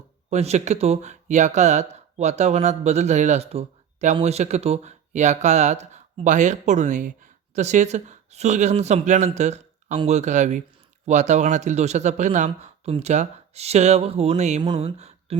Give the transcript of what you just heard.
पण शक्यतो या काळात वातावरणात बदल झालेला असतो, त्यामुळे शक्यतो या काळात बाहेर पडू नये. तसेच सूर्यग्रहण संपल्यानंतर आंघोळ करावी. वातावरणातील दोषाचा परिणाम तुमच्या शरीरावर होऊ नये म्हणून. तुम्ही.